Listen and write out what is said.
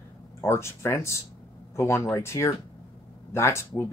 Arch fence, put one right here. That will